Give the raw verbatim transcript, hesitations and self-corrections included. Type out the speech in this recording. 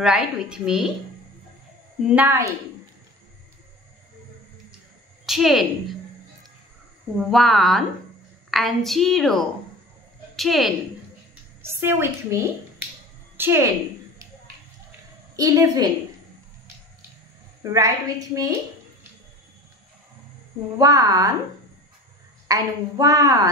Write with me. Nine, ten, one and zero, ten. Say with me, ten, eleven. Write with me, one and one.